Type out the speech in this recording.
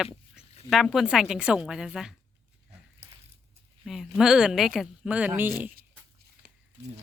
ตามคนสั่งจังส่งว่าจังซะ แม่นมื้ออื่นได้กันมื้ออื่นมีอีก